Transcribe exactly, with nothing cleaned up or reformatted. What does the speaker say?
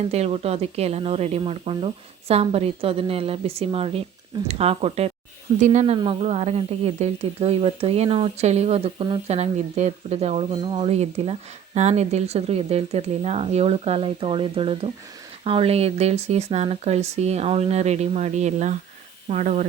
ಅಂತ ಹೇಳ್ಬಿಟ್ಟು ಅದಕ್ಕೆ ಎಲ್ಲನೂ ರೆಡಿ ಮಾಡಿಕೊಂಡು ಸಾಂಬಾರಿತ್ತು, ಅದನ್ನೆಲ್ಲ ಬಿಸಿ ಮಾಡಿ ಹಾಕ್ಕೊಟ್ಟೆ. ದಿನ ನನ್ನ ಮಗಳು ಆರು ಗಂಟೆಗೆ ಎದ್ದೇಳ್ತಿದ್ಲು. ಇವತ್ತು ಏನೋ ಚಳಿಗೂ ಅದಕ್ಕೂ ಚೆನ್ನಾಗಿ ನಿದ್ದೆ ಎದ್ಬಿಟ್ಟಿದೆ ಅವಳಿಗೂ. ಅವಳು ಎದ್ದಿಲ್ಲ. ನಾನು ಎದ್ದೇಳ್ಸಿದ್ರು ಎದ್ದೇಳ್ತಿರ್ಲಿಲ್ಲ. ಏಳು ಕಾಲಾಯಿತು ಅವಳು ಎದ್ದೇಳೋದು. ಅವಳನ್ನ ಎದ್ದೇಳಿಸಿ ಸ್ನಾನಕ್ಕೆ ಕಳಿಸಿ ಅವಳನ್ನ ರೆಡಿ ಮಾಡಿ ಎಲ್ಲ ಮಾಡೋವರೆಗೆ.